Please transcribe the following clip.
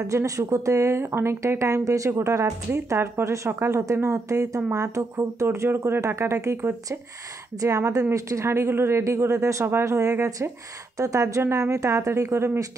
তার জন্য শুকোতে অনেকটাই টাইম পেয়েছে গোটা রাত্রি। তারপরে সকাল হতে না হতেই তো মা তো খুব তোড়জোড় করে ডাকাডাকি করছে যে আমাদের মিষ্টির হাঁড়িগুলো রেডি করে দেয়, সবার হয়ে গেছে। তো তার জন্য আমি তাড়াতাড়ি করে মিষ্টি।